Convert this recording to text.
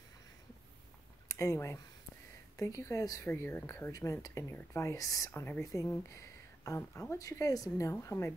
Anyway, thank you guys for your encouragement and your advice on everything. I'll let you guys know how my